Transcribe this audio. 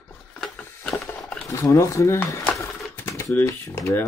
Was haben wir noch drin? Natürlich, wer